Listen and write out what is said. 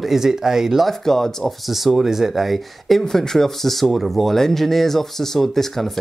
Is it a Lifeguards officer's sword? Is it a infantry officer's sword? A Royal Engineers officer's sword? This kind of thing.